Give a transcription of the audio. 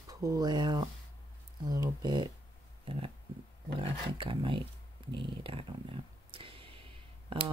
Pull out a little bit what I think I might need. I don't know.